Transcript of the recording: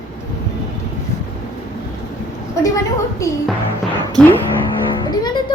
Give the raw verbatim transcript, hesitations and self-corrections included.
ওটি মানে ওটি। কি? ওটি মানে।